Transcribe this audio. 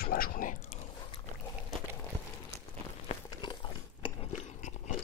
Ma journée.